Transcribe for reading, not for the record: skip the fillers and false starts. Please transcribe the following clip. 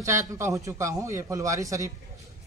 पंचायत में पहुंच चुका हूं। ये फुलवारी शरीफ।